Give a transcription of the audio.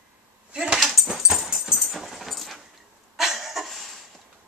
Fiona, come.